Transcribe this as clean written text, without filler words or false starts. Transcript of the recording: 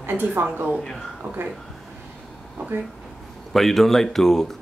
Antifungal. Yeah. Okay. Okay. But you don't like to